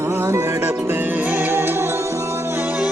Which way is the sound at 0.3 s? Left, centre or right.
Right.